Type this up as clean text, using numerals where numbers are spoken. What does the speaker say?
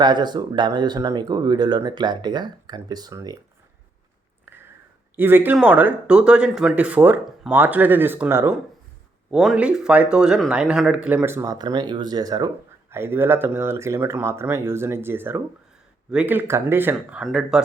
Scratches, damages ఉన్న మీకు వీడియోలోనే క్లారిటీగా కనిపిస్తుంది. ఈ వెహికల్ మోడల్ 2024 మార్చిలో అయితే తీసుకున్నారు. ఓన్లీ 5900 కిలోమీటర్స్ మాత్రమే యూజ్ చేశారు. 5900 కిలోమీటర్ మాత్రమే యూజ్ అనేది చేశారు. Vehicle condition 100.